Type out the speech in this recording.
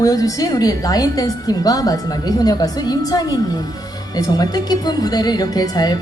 보여주신 우리 라인 댄스 팀과 마지막에 소녀 가수 임창희님. 네, 정말 뜻깊은 무대를 이렇게 잘.